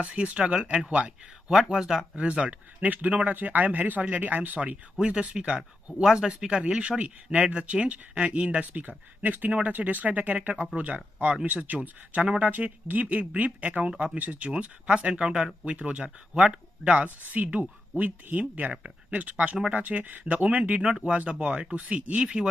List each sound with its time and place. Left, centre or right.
0.0 s speech: right
1.5 s speech: centre
2.1 s speech: right
4.6 s speech: right
14.5 s speech: right